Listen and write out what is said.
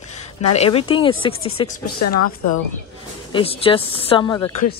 Not everything is 66% off though. It's just some of the